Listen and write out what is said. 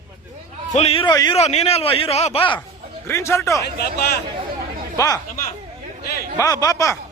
Full hero, hero ನೀನೇ ಅಲ್ವಾ hero? ಬಾ, ಗ್ರೀನ್ ಶರ್ಟು, ಬಾ ಬಾ ಬಾ ಬಾ.